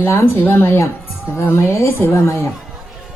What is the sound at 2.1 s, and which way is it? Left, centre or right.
Speech, left.